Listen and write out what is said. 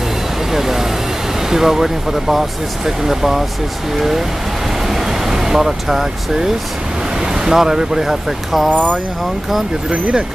Look at that. People are waiting for the buses, taking the buses here. A lot of taxis. Not everybody have a car in Hong Kong because you don't need a